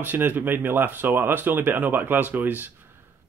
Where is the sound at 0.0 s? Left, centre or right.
Right.